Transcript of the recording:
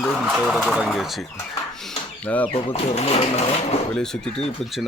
முட்டை விட தொடங்கியாச்சு. நான் அப்பப்போ திறந்து விட நேரம் வெளியே சுற்றிட்டு இப்போ சின்ன.